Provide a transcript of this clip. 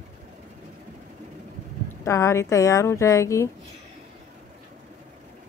तहारी तैयार हो जाएगी।